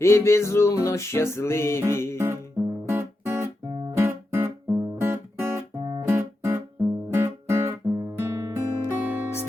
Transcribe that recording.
І безумно щасливі.